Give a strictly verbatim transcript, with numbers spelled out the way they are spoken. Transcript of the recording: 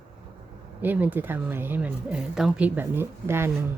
เอ๊ะมันจะทำไงให้มันเออต้องพลิกแบบนี้ด้านหนึ่ง